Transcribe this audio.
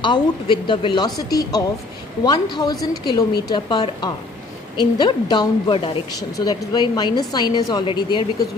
Out with the velocity of 1000 km per hour in the downward direction. So that is why minus sign is already there, because